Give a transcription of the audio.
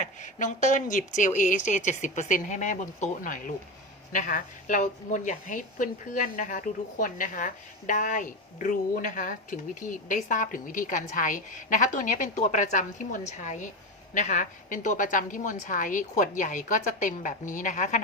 น้องเติ้ลหยิบเจล AHA 70%ให้แม่บนโต๊ะหน่อยลูกนะคะ เรามนอยากให้เพื่อนๆนะคะ ทุกๆคนนะคะ ได้รู้นะคะถึงวิธีได้ทราบถึงวิธีการใช้นะคะ ตัวนี้เป็นตัวประจำที่มนใช้นะคะ เป็นตัวประจำที่มนใช้ขวดใหญ่ก็จะเต็มแบบนี้นะคะขนาด